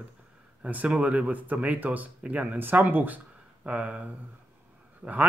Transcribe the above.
And similarly with tomatoes, again, in some books, 100.